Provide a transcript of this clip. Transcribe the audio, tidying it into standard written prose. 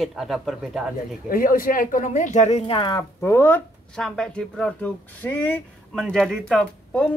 Ada perbedaan sedikit. Iya, usia ekonomi dari nyabut sampai diproduksi menjadi tepung.